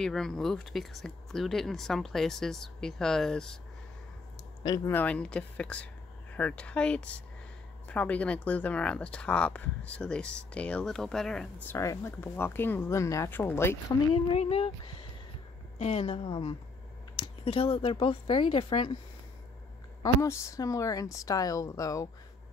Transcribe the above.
Be removed because I glued it in some places, because even though I need to fix her tights, I'm probably gonna glue them around the top so they stay a little better. And sorry, I'm like blocking the natural light coming in right now. And you can tell that they're both very different, almost similar in style though.